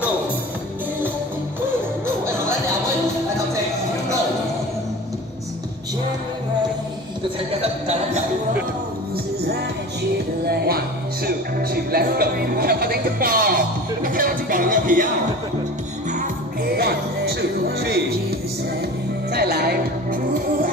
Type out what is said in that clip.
Go。來頭前，Go。就參加得唔知咱 One, two, three, let's go。跳頭前一步，跳一步落去啊。One, two, three，再來。